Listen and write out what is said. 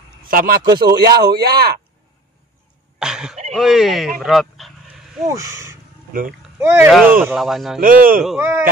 Sama Gus Uya, Uya. Wih, berat. Wush. Loh. Wih. Ya, perlawanan. Loh.